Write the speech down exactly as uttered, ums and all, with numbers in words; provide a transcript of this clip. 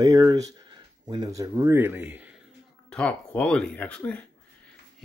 Layers. Windows are really top quality, actually.